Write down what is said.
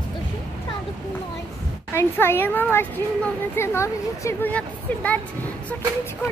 Tô chocada com nós. A gente só ia na loja de 99, a gente chegou em outra cidade. Só que a gente